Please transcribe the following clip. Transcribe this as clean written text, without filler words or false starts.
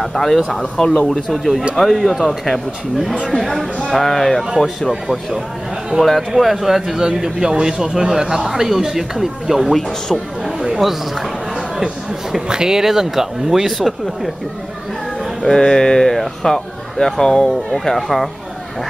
打的有啥子好 low 的手机游戏？哎呀，咋看不清楚？哎呀，可惜了，可惜了。不过呢，总的来说呢，这人就比较猥琐，所以说呢，他打的游戏也肯定比较猥琐。我是拍的人更猥琐。哎，好，然后我看哈。哎。